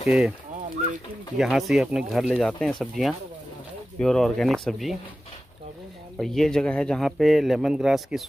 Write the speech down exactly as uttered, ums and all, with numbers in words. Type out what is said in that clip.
के यहाँ से अपने घर ले जाते हैं सब्जियाँ, प्योर ऑर्गेनिक सब्जी। और ये जगह है जहाँ पे लेमन ग्रास की।